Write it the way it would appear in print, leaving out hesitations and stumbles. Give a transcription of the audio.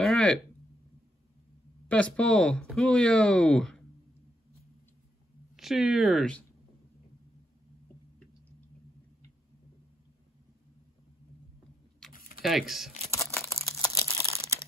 All right. Best pull, Julio. Cheers. Yikes.